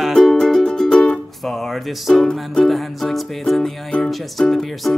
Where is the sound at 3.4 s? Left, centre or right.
Centre.